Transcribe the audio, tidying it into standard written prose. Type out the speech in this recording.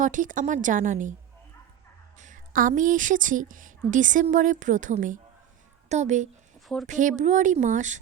সঠিক আমার জানা নেই। আমি এসেছি ডিসেম্বরের প্রথমে, তবে ফেব্রুয়ারি মাস।